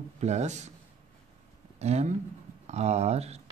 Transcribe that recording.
Plus MR.